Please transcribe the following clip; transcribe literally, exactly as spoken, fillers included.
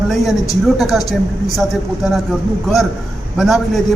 લઈ અને ઝીરો ટકા સ્ટેમ્પ ડ્યુટી સાથે પોતાના ઘરનું ઘર બનાવી લે તે.